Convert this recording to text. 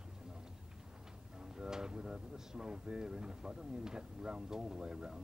Tonight. And with a slow veer in the fly, I don't think you can get round all the way round.